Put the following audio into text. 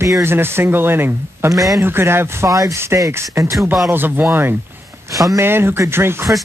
Beers in a single inning. A man who could have 5 steaks and 2 bottles of wine. A man who could drink crystal.